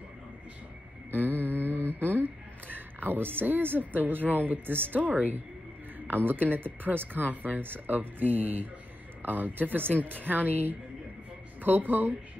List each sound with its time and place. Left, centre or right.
1.4 s a sound: left
1.9 s a woman's voice: right
11.6 s speech: right